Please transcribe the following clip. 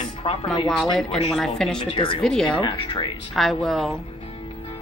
My wallet, and when I finish with this video, I will.